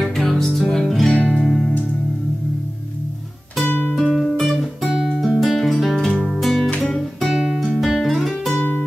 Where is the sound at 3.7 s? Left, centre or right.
Left.